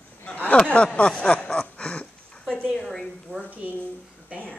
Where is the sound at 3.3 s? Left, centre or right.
Right.